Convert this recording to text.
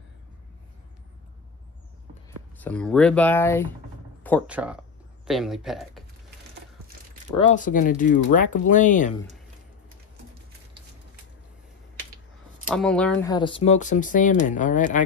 Some ribeye pork chop family pack. We're also gonna do rack of lamb. I'm gonna learn how to smoke some salmon, all right? I